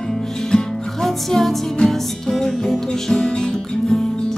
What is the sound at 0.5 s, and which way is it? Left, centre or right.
Music, centre.